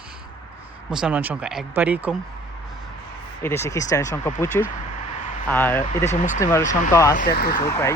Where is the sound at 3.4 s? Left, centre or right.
Centre.